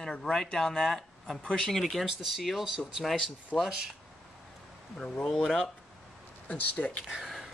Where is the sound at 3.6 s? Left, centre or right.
Centre.